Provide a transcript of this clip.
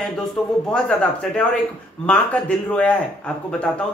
दोस्तों वो बहुत ज्यादा अपसेट है और एक माँ का दिल रोया है। आपको बताता हूं।